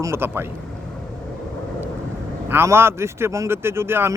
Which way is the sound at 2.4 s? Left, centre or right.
Right.